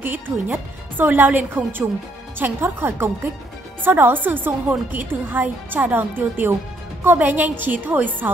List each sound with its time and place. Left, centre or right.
0.0 s a woman's voice: right